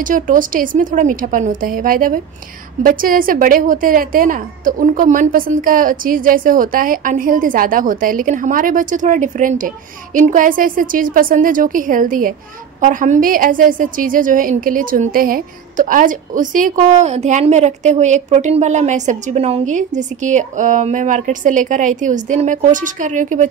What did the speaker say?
जो टोस्ट है इसमें थोड़ा मीठापन होता है। By the way, बच्चे जैसे बड़े होते रहते हैं ना तो उनको मनपसंद का चीज़ जैसे होता है अनहेल्दी ज़्यादा होता है, लेकिन हमारे बच्चे थोड़ा डिफरेंट है। इनको ऐसे ऐसे चीज़ पसंद है जो कि हेल्दी है और हम भी ऐसे ऐसे चीज़ें जो है इनके लिए चुनते हैं। तो आज उसी को ध्यान में रखते हुए एक प्रोटीन वाला मैं सब्जी बनाऊंगी, जैसे कि मैं मार्केट से लेकर आई थी उस दिन। मैं कोशिश कर रही हूँ कि।